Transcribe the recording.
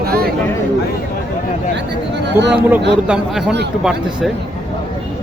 তুলনামূলক গরুর দাম এখন একটু বাড়তেছে।